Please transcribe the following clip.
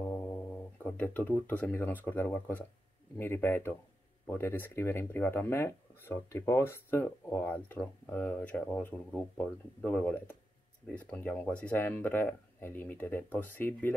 Che ho detto tutto, se mi sono scordato qualcosa mi ripeto, potete scrivere in privato a me, sotto i post o altro, cioè o sul gruppo, dove volete. Rispondiamo quasi sempre, nei limiti del possibile.